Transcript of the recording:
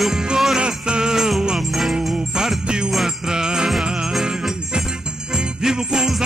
Meu coração, amor, partiu atrás. Vivo com os